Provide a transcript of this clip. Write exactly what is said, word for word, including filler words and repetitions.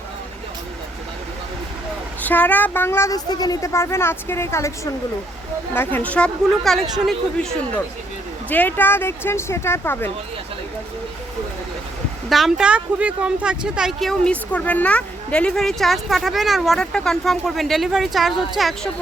সারা বাংলাদেশ থেকে নিতে পারবেন আজকের এই কালেকশনগুলো। দেখেন, সবগুলো কালেকশনই খুবই সুন্দর, যেটা দেখছেন সেটাই পাবেন। দামটা খুবই কম থাকছে, তাই কেউ মিস করবেন না। ডেলিভারি চার্জ পাঠাবেন আর অর্ডারটা কনফার্ম করবেন। ডেলিভারি চার্জ হচ্ছে একশো।